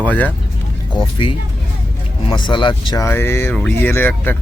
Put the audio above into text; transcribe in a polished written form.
ভাজা, কফি, মশালা চায়ে, রিয়েলের একটা।